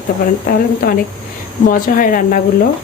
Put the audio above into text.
পারেন, তাহলে কিন্তু অনেক মজা হয় রান্নাগুলো।